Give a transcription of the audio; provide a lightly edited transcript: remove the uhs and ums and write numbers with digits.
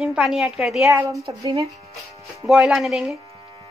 में पानी ऐड कर दिया है। अब हम सब्ज़ी में बॉयल आने देंगे।